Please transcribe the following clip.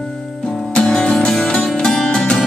(no speech)